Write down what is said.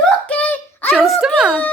Çalıştı mı?